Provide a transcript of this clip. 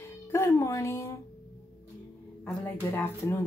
Good morning. I would like good afternoon.